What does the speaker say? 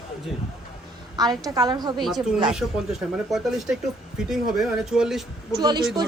জি। আরেকটা কালার হবে এই যে ব্ল্যাক। 1950 টাকা, মানে 45টা একটু ফিটিং হবে, মানে 44 44।